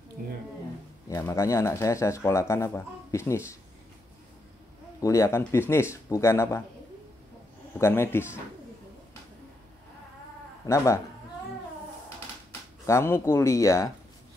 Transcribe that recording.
Ya, makanya anak saya sekolahkan apa? Bisnis. Kuliahkan bisnis, bukan apa? Bukan medis. Kenapa? Kamu kuliah.